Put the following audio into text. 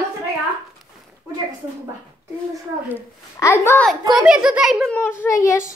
No teraz ja. Uciekaj stąd, Kuba. Ty nie dasz rady. Albo Kubie dodajmy może jeszcze.